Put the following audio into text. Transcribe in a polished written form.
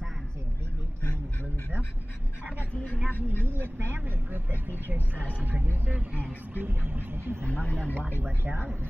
Times here, B.B. King's Bluesville. And I've got some music now from the Immediate Family, a group that features some producers and studio musicians, among them Waddy Wachtel.